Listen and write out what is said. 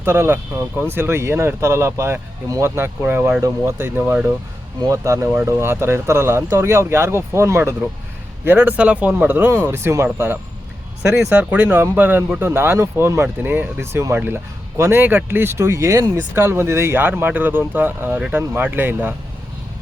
ಇರ್ತಾರಲ್ಲ ಕೌನ್ಸಿಲರ್ ಏನೋ ಇರ್ತಾರಲ್ಲಪ್ಪ, ಈ 34 ವಾರ್ಡು, 35ನೇ ವಾರ್ಡು, 36ನೇ ವಾರ್ಡು, ಆ ಥರ ಇರ್ತಾರಲ್ಲ, ಅಂಥವ್ರಿಗೆ ಅವ್ರಿಗೆ ಯಾರಿಗೋ ಫೋನ್ ಮಾಡಿದ್ರು. ಎರಡು ಸಲ ಫೋನ್ ಮಾಡಿದ್ರು, ರಿಸೀವ್ ಮಾಡ್ತಾರೆ. ಸರಿ ಸರ್, ಕೊಡಿ ನಂಬರ್ ಅಂದ್ಬಿಟ್ಟು ನಾನು ಫೋನ್ ಮಾಡ್ತೀನಿ, ರಿಸೀವ್ ಮಾಡಲಿಲ್ಲ. ಕೊನೆಗೆ ಅಟ್ಲೀಸ್ಟು ಏನು ಮಿಸ್ ಕಾಲ್ ಬಂದಿದೆ, ಯಾರು ಮಾಡಿರೋದು ಅಂತ ರಿಟರ್ನ್ ಮಾಡಲೇ ಇಲ್ಲ.